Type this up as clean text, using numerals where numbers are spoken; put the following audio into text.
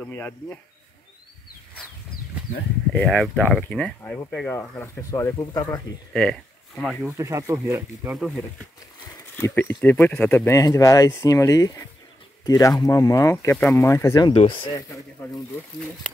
Molhadinha. Né? É, aí botar água aqui, né? Aí eu vou pegar aquela pessoa ali e vou botar pra aqui. É. Vamos aqui, eu vou fechar a torneira aqui. Tem uma torneira aqui. E depois, pessoal, também a gente vai lá em cima ali tirar o mamão, que é pra mãe fazer um doce. É, que ela quer fazer um doce, né?